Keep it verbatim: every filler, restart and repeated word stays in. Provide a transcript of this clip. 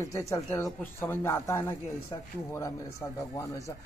चलते चलते रहो तो कुछ समझ में आता है ना कि ऐसा क्यों हो रहा है मेरे साथ भगवान वैसा।